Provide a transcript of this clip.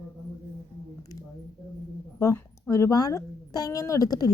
അപ്പോൾ ഒരുപാട് തേങ്ങയൊന്നും എടുത്തിട്ടില്ല.